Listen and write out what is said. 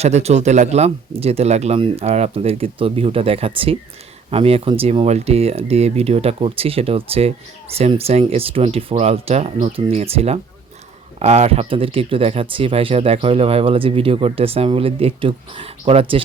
সাথে চলতে লাগলাম, যেতে লাগলাম, আর আপনাদেরকে তো ভিউটা দেখাচ্ছি। আমি এখন যে মোবাইলটি দিয়ে ভিডিওটা করছি সেটা হচ্ছে স্যামসাং S24 ultra, নতুন নিয়েছিলাম। আর আপনাদেরকে একটু দেখাচ্ছি। ভাইয়ের সাথে দেখা হলো, ভাই বলে যে ভিডিও করতেছে, আমি বলি একটু করার চেষ্টা।